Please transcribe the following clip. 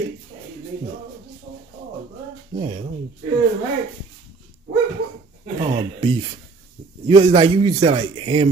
Yeah, right. What? Oh, beef. You like you said like ham.